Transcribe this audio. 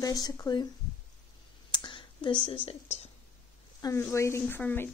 Basically, this is it. I'm waiting for my